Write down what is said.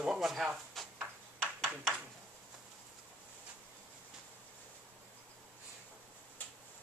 One half. 15 plus 1/2.